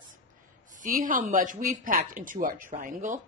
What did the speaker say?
See how much we've packed into our triangle?